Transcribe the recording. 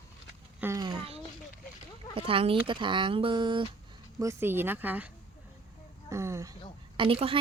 กระถางนี้กระถางเบอร์ 4นะคะ อันนี้ก็ให้